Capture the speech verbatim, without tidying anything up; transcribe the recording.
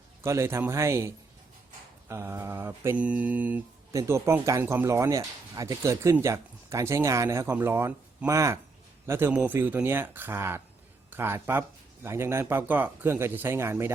ก็เลยทำให้ เอ่อเป็นเป็นตัวป้องกันความร้อนเนี่ยอาจจะเกิดขึ้นจากการใช้งานนะครับความร้อนมาก แล้ว thermofuse ตัวเนี้ยขาดขาดปั๊บหลังจากนั้นปั๊บก็เครื่องก็จะใช้งานไม่ได้